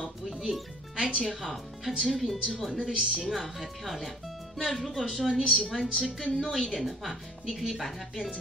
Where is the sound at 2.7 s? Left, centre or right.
Centre.